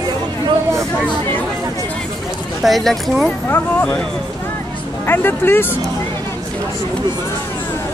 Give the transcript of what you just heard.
Palais de la Crimo. Bravo. Un de plus.